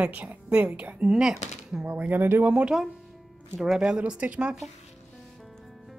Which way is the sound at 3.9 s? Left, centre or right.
Right.